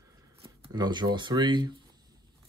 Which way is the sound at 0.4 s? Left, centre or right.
Centre.